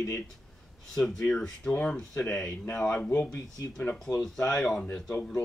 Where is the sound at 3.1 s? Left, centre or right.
Left.